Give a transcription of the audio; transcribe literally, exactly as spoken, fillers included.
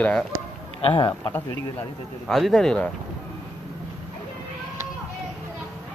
ஆ பட்டாசு வெடிக்கிறது அதையும் சேர்த்து. அதுதான் எடுக்கிறேன்.